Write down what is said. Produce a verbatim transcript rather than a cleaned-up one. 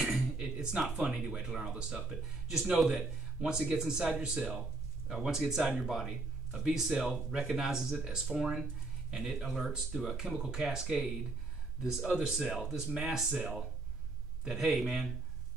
It, it's not fun anyway to learn all this stuff, but just know that once it gets inside your cell, uh, once it gets inside your body, a B cell recognizes it as foreign, and it alerts through a chemical cascade this other cell, this mast cell, that, hey man,